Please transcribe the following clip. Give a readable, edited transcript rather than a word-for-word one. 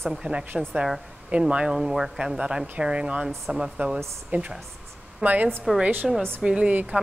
Some connections there in my own work and that I'm carrying on some of those interests. My inspiration was really coming